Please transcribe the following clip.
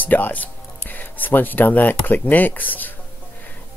Dies. So once you've done that, click next.